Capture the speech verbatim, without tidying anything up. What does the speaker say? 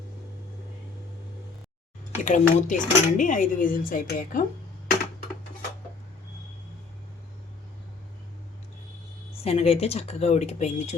ఇక్కడ మూత తీస్తున్నానండి. ఐదు విజిల్స్ అయిపోయాక శనగ అయితే చక్కగా ఉడికిపోయింది.